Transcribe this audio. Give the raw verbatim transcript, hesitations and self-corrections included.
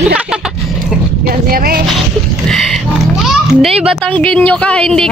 Ganire. Day, Batangueño ka, hindi.